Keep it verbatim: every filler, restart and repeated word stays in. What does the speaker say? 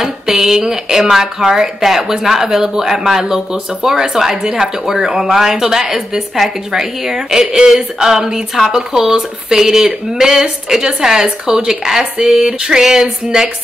Thing in my cart that was not available at my local Sephora, so I did have to order it online. So that is this package right here. It is um, the Topicals Faded Mist. It just has kojic acid, trans next.